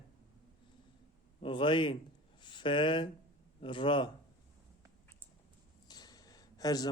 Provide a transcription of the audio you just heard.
Gayn, F, Ra. Her zaman.